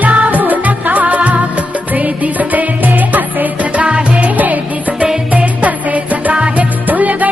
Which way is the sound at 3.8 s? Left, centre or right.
Right.